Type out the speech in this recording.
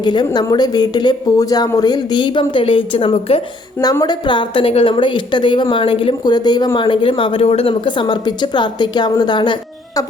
നമ്മുടെ വീട്ടിലെ പൂജാമുറിയിൽ ദീപം തെളിയിച്ച് നമുക്ക് നമ്മുടെ പ്രാർത്ഥനകൾ നമ്മുടെ ഇഷ്ടദൈവമാണെങ്കിലും കുലദൈവമാണെങ്കിലും അവരോട് നമുക്ക് സമർപ്പിച്ച് പ്രാർത്ഥിക്കാവുന്നതാണ്.